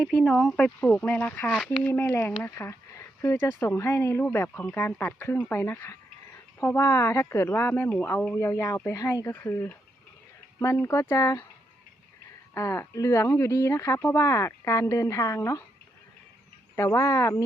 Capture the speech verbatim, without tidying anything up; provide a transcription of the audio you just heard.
พี่น้องไปปลูกในราคาที่ไม่แรงนะคะ คือจะส่งให้ในรูปแบบของการตัดครึ่งไปนะคะ เพราะว่าถ้าเกิดว่าแม่หมูเอายาวๆไปให้ก็คือ มันก็จะ เหลืองอยู่ดีนะคะ เพราะว่าการเดินทางเนาะ แต่ว่ามี